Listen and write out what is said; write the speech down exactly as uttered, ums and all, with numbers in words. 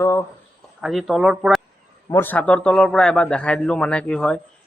আজি তলৰ পৰা, মোৰ ছাদৰ তলৰ পৰা এবাৰ দেখাই দিলোঁ, মানে কি হয়।